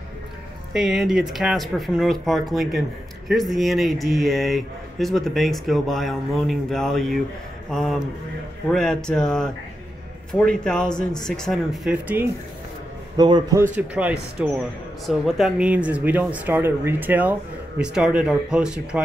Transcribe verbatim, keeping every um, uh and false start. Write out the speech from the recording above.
Hey Andy, it's Casper from North Park Lincoln. Here's the N A D A. This is what the banks go by on loaning value. Um, we're at uh, forty thousand six hundred fifty dollars, but we're a posted price store. So what that means is we don't start at retail. We start at our posted price.